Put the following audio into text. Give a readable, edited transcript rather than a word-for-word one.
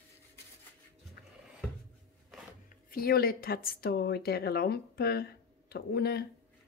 Violett hat es hier in dieser Lampe, da unten.